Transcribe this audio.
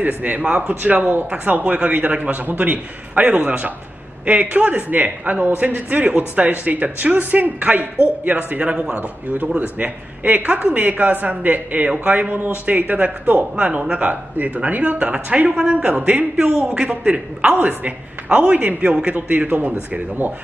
ですね、まあ、こちらもたくさんお声かけいただきました。本当にありがとうございました。今日はですね、先日よりお伝えしていた抽選会をやらせていただこうかなというところですね。各メーカーさんで、お買い物をしていただくと、まあ、なんか、何色だったかな、茶色かなんかの伝票を受け取ってる、青ですね。青い伝票を受け取っていると思うんですけれども、